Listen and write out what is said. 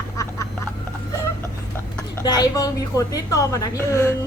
ได้เบิงมีคนติดต่อมานะพี่อึง